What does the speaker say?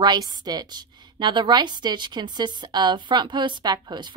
Rice stitch. Now the rice stitch consists of front post, back post.